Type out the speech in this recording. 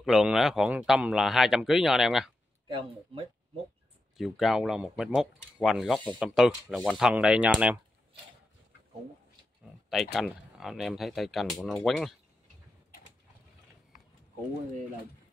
Lượng nó khoảng tầm là 200 kg nha anh em nha. Cao 1m1. Chiều cao là 1m1, hoành góc 140 là hoành thân đây nha anh em. Tay canh, anh em thấy tay canh của nó quánh. Cũ là.